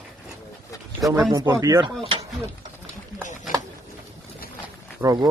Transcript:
Cel mai bun pompier. Rogo.